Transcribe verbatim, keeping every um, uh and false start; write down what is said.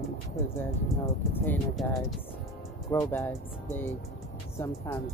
Because as you know, container bags, grow bags, they sometimes